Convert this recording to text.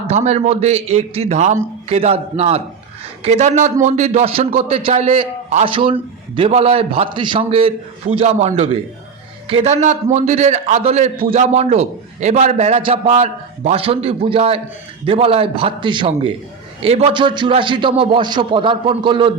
ধামের মধ্যে একটি ধাম কেদারনাথ। কেদারনাথ মন্দির দর্শন করতে চাইলে আসুন দেবালয় ভ্রাতৃসংঘের পূজা মণ্ডপে। কেদারনাথ মন্দিরের আদলে পূজা মণ্ডপ এবার বেড়াচাপার বাসন্তী পূজায় দেবালয় ভ্রাতৃসংঘে। এবছর ৮৪তম বর্ষ পদার্পণ করল।